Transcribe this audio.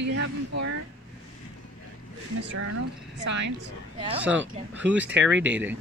You have them for Mr. Arnold? Signs. Yeah, So, who's Terry dating?